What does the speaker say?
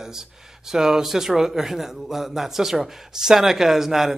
So Cicero, or not Cicero, Seneca is not in